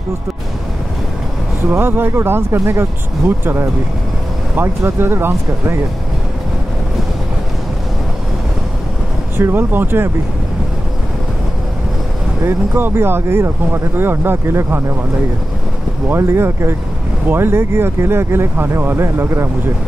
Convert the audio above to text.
दोस्तों सुभाष भाई को डांस करने का भूत चढ़ा है अभी, बाइक चलाते चलाते डांस कर रहे हैं। ये शिड़वल पहुंचे हैं अभी, इनको अभी आगे ही रखूंगा, नहीं तो ये अंडा अकेले खाने वाला ही है। बॉइल्ड एग ये अकेले अकेले खाने वाले हैं लग रहा है मुझे।